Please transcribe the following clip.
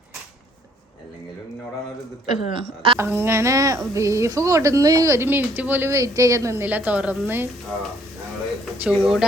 അല്ലെങ്കിലും എന്നോടാണ് ഒരു ഇത്. അങ്ങനെ ബീഫ് കൊടുന്ന് ഒരു മിനിറ്റ് പോലും വെയിറ്റ് ചെയ്യാൻ നിന്നില്ല, തുറന്ന്. ഞങ്ങള് ചൂടാ.